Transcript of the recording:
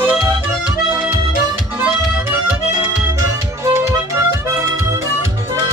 (no speech)